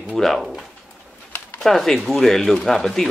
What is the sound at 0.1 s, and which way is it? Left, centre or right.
Speech, centre.